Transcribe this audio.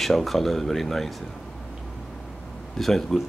Shell color is very nice. Yeah. This one is good.